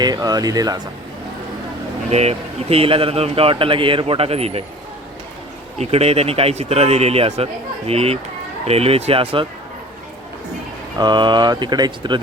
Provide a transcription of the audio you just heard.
लिहिलेलं असा. म्हणजे इथे गेल्यानंतर तुमका वाटतं की एअरपोर्टाकच इले. इकडे त्यांनी काही चित्र दिलेली असत जी रेल्वेची असत. तिकडे एक चित्र.